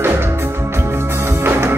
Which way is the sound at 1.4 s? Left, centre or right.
Right.